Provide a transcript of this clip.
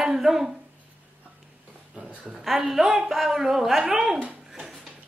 Allons. Allons, Paolo, allons.